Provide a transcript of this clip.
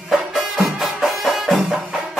(no speech)